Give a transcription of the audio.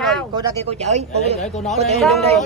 Cô ra kia cô chửi. Để cô nói đi.